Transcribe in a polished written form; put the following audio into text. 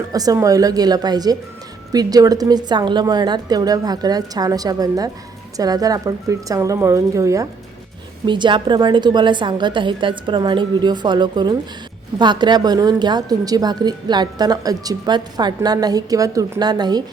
असं मळलं गेलं पाहिजे. पीठ जेवढं तुम्ही चांगलं मळणार तेवढ्या भाकऱ्या छान अशा बनणार. चला तर आपण पीठ चांगलं मळून घेऊया. मी ज्याप्रमाणे तुम्हाला सांगत आहे त्याचप्रमाणे व्हिडिओ फॉलो करून भाकऱ्या बनवून घ्या. तुमची भाकरी लाटताना अजिबात फाटणार नाही किंवा तुटणार नाही.